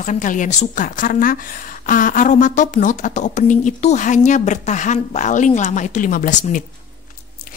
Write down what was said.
Kalian suka, karena aroma top note atau opening itu hanya bertahan paling lama itu 15 menit.